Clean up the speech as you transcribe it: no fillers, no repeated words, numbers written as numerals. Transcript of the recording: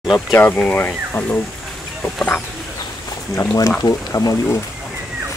Lop cha muay. Lop. Lop padap. Kamuan ku, kamuan liu.